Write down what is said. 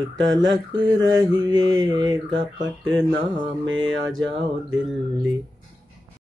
तलक रहिएगा पटना में आ जाओ दिल्ली।